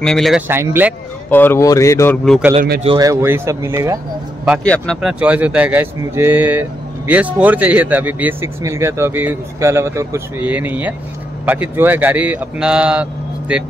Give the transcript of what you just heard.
में मिलेगा shine black और वो रेड और ब्लू कलर में जो है वही सब मिलेगा। बाकी अपना अपना चॉइस होता है गाइस। मुझे BS4 चाहिए था, अभी BS6 मिल गया तो अभी उसके अलावा तो कुछ ये नहीं है। बाकी जो है गाड़ी अपना स्टेट।